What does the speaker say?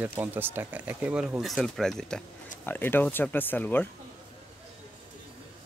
50 টাকা, একেবারে wholesale price এটা। আর এটা হচ্ছে আপনার সালোয়ার।